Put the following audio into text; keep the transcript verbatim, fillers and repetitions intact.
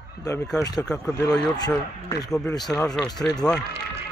Da mi kažete kako je bilo juče, izgubili ste nažalost tri dva.